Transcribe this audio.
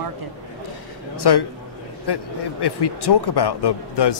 Market. So if we talk about those